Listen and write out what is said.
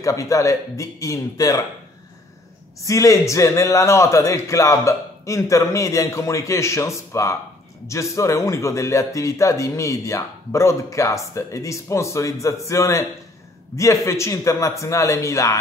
Capitale di Inter. Si legge nella nota del club Intermedia and Communication Spa, gestore unico delle attività di media, broadcast e di sponsorizzazione di FC Internazionale Milano.